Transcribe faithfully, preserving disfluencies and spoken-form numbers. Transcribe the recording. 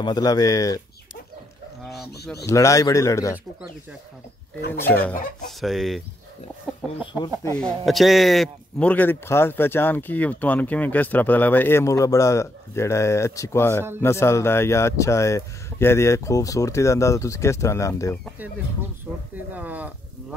मतलब ये हाँ, मतलब लड़ाई बड़ी लड़दा। कुक्कड़ दी चेक कर। अच्छा, सही। खूबसूरती। अच्छा, ये मुर्गे की खास पहचान की, ਤੁਹਾਨੂੰ ਕਿਵੇਂ ਕਿਸ ਤਰ੍ਹਾਂ ਪਤਾ ਲੱਗਦਾ ਇਹ ਮੁਰਗਾ ਬੜਾ ਜਿਹੜਾ ਹੈ ਅੱਛੀ ਨਸਲ ਦਾ ਹੈ ਜਾਂ ਅੱਛਾ ਹੈ, ਜਾਂ ਇਹਦੀ ਖੂਬਸੂਰਤੀ ਦਾ ਅੰਦਾਜ਼ਾ ਤੁਸੀਂ ਕਿਸ ਤਰ੍ਹਾਂ ਲਾਉਂਦੇ ਹੋ? ਇਹਦੀ ਖੂਬਸੂਰਤੀ ਦਾ।